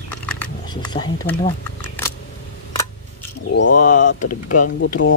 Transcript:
Susah ini teman-teman. Wah, terganggu.